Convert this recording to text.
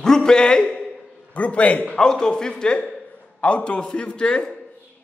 Group A. Group A. Out of 50. Out of 50.